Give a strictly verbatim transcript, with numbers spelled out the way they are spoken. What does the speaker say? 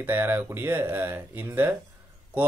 தயாராகக்கூடிய இந்த கோ.